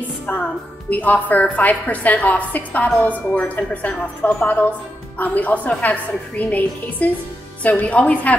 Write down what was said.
We offer 5% off 6 bottles or 10% off 12 bottles. We also have some pre-made cases. So we always have